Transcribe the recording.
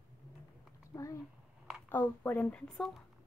My old wooden pencil.